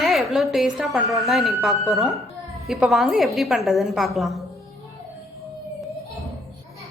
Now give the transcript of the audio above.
எவ்வளோ டேஸ்ட்டாக பண்ணுறோன்னு தான் இன்றைக்கி பார்க்க போகிறோம். இப்போ வாங்க எப்படி பண்ணுறதுன்னு பார்க்கலாம்.